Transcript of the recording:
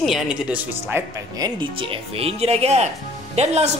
Nintendo Switch Lite pengen di CFW-in juragan. Dan langsung